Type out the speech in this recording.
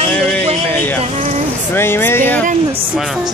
9:30. 9:30. Bueno.